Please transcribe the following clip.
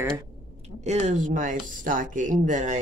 Here is my stocking that I